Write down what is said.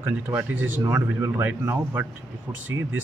Conjunctivitis is not visible right now, but you could see this.